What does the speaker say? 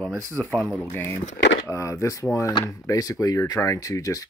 This is a fun little game. This one, basically, you're trying to just